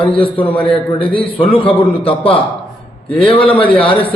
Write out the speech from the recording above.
పనిచేస్తున్నాం అనేటువంటిది సొల్లు కబుర్లు తప్ప కేవలం అది ఆర్ఎస్ఎస్.